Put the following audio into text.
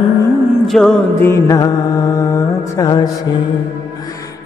যদি নাচ আসে।